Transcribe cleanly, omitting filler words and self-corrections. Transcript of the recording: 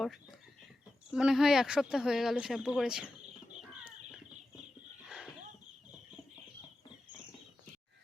মনে হয় এক সপ্তাহ হয়ে গেল শ্যাম্পু করেছি।